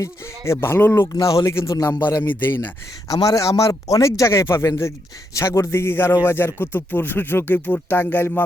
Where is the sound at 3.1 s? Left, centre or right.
Left.